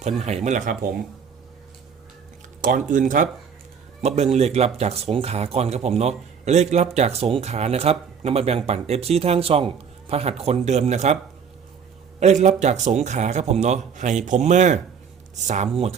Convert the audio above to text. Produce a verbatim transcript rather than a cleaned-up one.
เพิ่นให้เมื่อไหร่ครับผม ก่อนอื่นครับ มาเบิ่งเลขลับจากสงขลาก่อนครับผมเนาะเลขลับจากสงขลานะครับนำมาแบ่งปัน FC ทางช่องพหัสคนเดิมนะครับ เลขลับจากสงขลาครับผมเนาะให้ผมมา สามงวด